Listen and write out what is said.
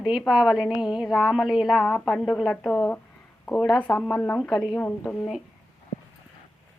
దీపావళిని రామలీల పండుగలతో కూడా సంబంధం కలిగి ఉంటుంది.